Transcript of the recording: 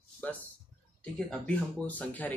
बस, ठीक है। अभी हमको संख्या।